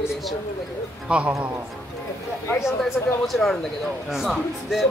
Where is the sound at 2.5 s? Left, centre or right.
Left.